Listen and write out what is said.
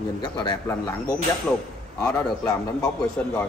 Nhìn rất là đẹp, lành lặn bốn vách luôn. Đó, đã được làm đánh bóng vệ sinh rồi.